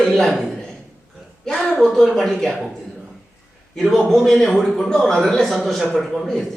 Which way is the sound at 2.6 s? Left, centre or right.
Centre.